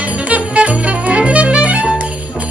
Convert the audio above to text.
(no speech)